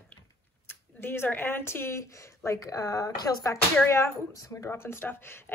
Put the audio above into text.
These are kills bacteria. Oops, we're dropping stuff.